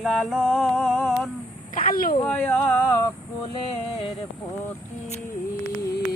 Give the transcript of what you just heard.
লালন কালো। কুলের প্রতি।